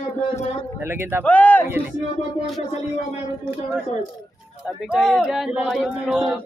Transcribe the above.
Nalagyan dapat yan eh. Gusto nyo po punta sa Liwa, meron po siyang resort. Sabi kayo dyan, baka yung